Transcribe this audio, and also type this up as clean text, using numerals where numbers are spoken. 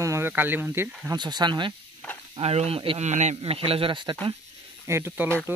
কালী মন্দিৰ, এখন শ্মশান হয়। আৰু এই মানে মেখেলা যোৱা ৰাস্তাটো, এইটো তলৰটো।